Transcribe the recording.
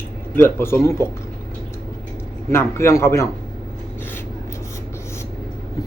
เลือดผสมพวก น้ำเครื่องเขาพี่น้อง